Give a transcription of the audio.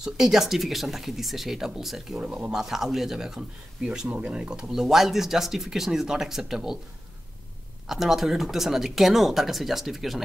So এই justification তাকে দিচ্ছে, সে এটা বলছে আর কি। ওরে বাবা, মাথা আউলিয়ে যাবে এখন পিয়ার্স মর্গানের কথা বললে। While this justification is not acceptable, আপনার মাথায় ওটা ঢুকতেছে না যে কেন তার কাছে জাস্টিফিকেশন।